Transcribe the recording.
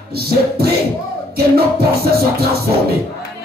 Je prie que nos pensées soient transformées.